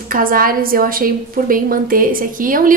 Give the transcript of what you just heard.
Casares, eu achei por bem manter esse aqui. É um livro